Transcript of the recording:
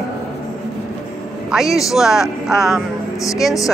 I use skin soap.